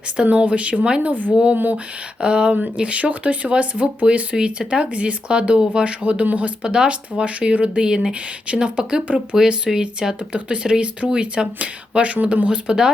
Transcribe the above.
Становищі, в майновому, якщо хтось у вас виписується, так, зі складу вашого домогосподарства, вашої родини, чи навпаки приписується, тобто хтось реєструється в вашому домогосподарстві.